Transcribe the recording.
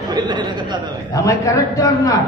Am I correct or not?